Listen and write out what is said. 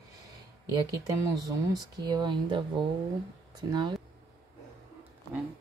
E aqui temos uns que eu ainda vou finalizar, tá vendo?